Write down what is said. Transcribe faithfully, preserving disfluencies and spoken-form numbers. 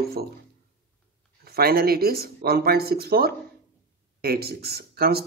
Four. Finally it is one point six four eight six.